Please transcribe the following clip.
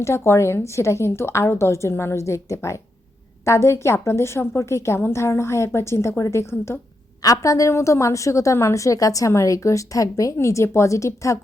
করেন সেটা কিন্তু আরও 10 জন মানুষ দেখতে পায়। তাদের কি আপনাদের সম্পর্কে কেমন ধারণা হয় একবার চিন্তা করে দেখুন তো। আপনাদের মতো মানসিকতার মানুষের কাছে আমার রিকোয়েস্ট থাকবে, নিজে পজিটিভ থাকুন।